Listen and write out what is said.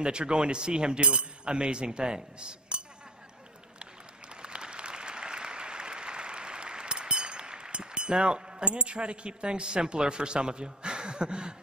That you're going to see him do amazing things. Now, I'm going to try to keep things simpler for some of you.